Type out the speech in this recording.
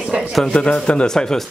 Turn the side first.